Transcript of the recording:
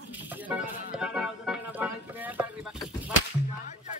என்னடா நேரம் ஆகுதுன்னா நான் வாங்கினே கிடக்குறேன். வாங்கி.